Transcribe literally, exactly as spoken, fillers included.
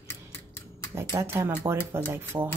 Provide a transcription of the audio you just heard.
Like that time I bought it for like four hundred.